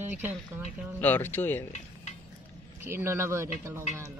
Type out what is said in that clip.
Lorjo ya. Ki Nona bâdâ tello malem.